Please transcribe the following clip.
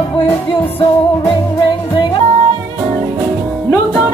With you, so ring, ring, ding. Nous.